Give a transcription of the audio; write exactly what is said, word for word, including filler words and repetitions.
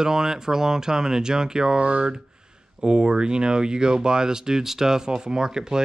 On it for a long time in a junkyard, or you know, you go buy this dude's stuff off a marketplace.